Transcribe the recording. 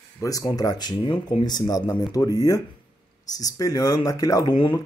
Dois contratinhos, como ensinado na mentoria, se espelhando naquele aluno.